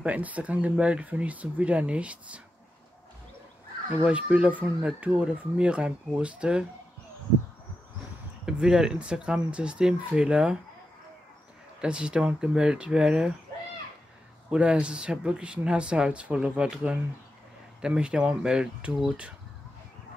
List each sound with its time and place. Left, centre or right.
0.0 s speech: centre
3.9 s speech: centre
8.5 s speech: centre
11.8 s speech: centre
14.5 s speech: centre